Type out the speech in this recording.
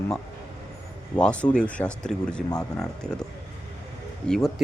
ನಿಮ್ಮ ವಾಸುದೇವ್ ಶಾಸ್ತ್ರಿ ಗುರುಜಿ ಮಾತನಾಡ್ತಿರೋದು. ಇವತ್ತಿನ.